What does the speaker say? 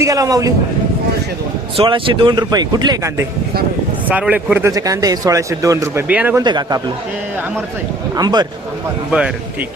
किती गेला माऊली? 1602 रुपये. कुठले कांदे? सारोळे खुर्दचे कांदे, 1602 रुपये. बियाणं कोणतं आहे काका आपलं? ते अमरचं आहे. अंबर. बर, ठीक.